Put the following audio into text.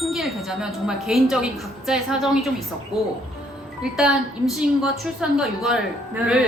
핑계를 대자면 정말 개인적인 각자의 사정이 좀 있었고 일단 임신과 출산과 육아를